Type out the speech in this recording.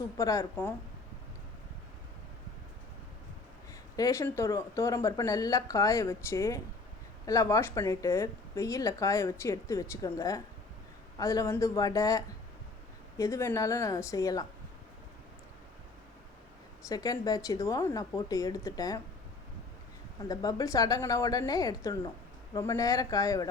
சூப்பராக இருக்கும். ரேஷன் துவரம்பருப்பை நல்லா காய வச்சு நல்லா வாஷ் பண்ணிவிட்டு வெயிலில் காய வச்சு எடுத்து வச்சுக்கோங்க. அதில் வந்து வடை எது வேணாலும் செய்யலாம். செகண்ட் பேட்ச் இதுவும் நான் போட்டு எடுத்துட்டேன். அந்த பபிள்ஸ் அடங்கின உடனே எடுத்துடணும், ரொம்ப நேரம் காய விட.